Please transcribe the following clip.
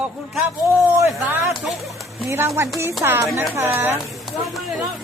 ขอบคุณครับ โอ้ย สาธุ นี่รางวัลที่ 3 นะคะ เราไม่ได้รับ